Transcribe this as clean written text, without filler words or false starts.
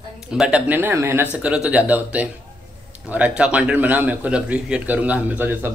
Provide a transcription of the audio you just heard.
But अपने ना मेहनत से करो तो ज़्यादा होता है। और अच्छा कंटेंट बनाओ, मैं खुद अप्रिशिएट करूँगा हमेशा जैसा।